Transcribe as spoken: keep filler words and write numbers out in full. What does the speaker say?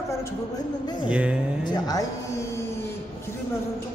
과를 졸업을 했는데 예. 이제 아이 기르면서.